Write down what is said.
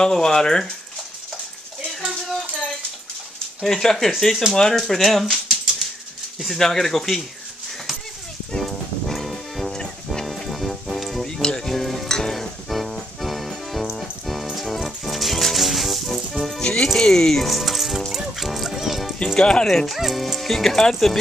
All the water. Here comes those guys. Hey Tucker, save some water for them. He says, now I gotta go pee. Bee catcher right there. Jeez. He got it. He got the bee.